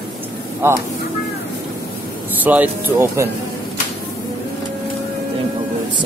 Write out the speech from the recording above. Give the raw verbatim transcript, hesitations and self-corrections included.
Ah, slide to open. I think I'll go with.